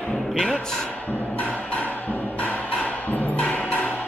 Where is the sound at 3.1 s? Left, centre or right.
Left.